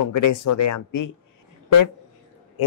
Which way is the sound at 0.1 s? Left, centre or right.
Left.